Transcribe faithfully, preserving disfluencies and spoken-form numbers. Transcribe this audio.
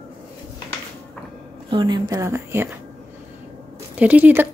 Oh, nempel Kak ya. Jadi ditekan.